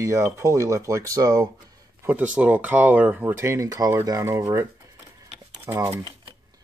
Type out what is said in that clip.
The pulley lip like so. Put this little collar, retaining collar down over it.